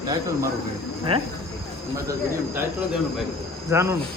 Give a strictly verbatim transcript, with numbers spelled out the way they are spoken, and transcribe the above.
Title મારું ગયું. હે? અમારે ટાઇટલ જ એનું માર્યું. જાનુનું.